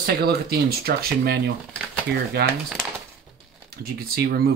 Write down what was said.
Let's take a look at the instruction manual here, guys. As you can see, remove